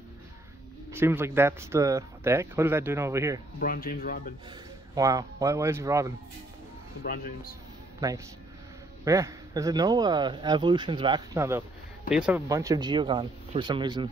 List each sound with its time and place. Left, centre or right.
0.9 s speech: centre
3.5 s speech: left
4.5 s speech: centre
7.0 s speech: left
9.0 s speech: centre